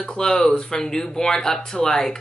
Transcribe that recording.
Clothes from newborn up to like